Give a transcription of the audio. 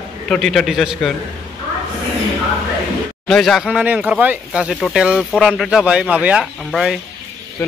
30 30 जासिगोन। नै जाखांनानै ओंखारबाय, गासै टटेल 400 जाबाय माबाया। ओमफ्राय।